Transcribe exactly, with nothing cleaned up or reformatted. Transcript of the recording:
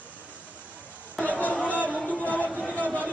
ముందుకు రావాల్సిందిగా.